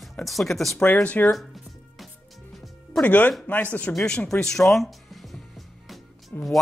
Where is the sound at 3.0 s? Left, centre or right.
Left.